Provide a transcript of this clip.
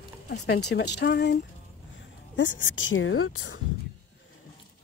I spend too much time. This is cute.